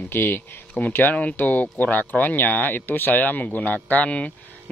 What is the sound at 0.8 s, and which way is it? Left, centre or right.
Speech, left.